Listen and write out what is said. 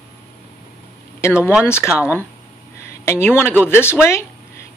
in the ones column, and you want to go this way,